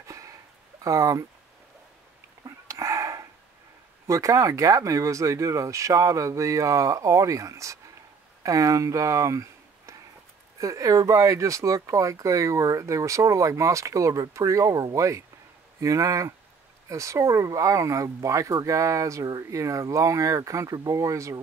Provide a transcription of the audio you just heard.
What kind of got me was they did a shot of the audience, and everybody just looked like they were sort of like muscular but pretty overweight, you know. It's sort of, I don't know, biker guys or, you know, long-haired country boys or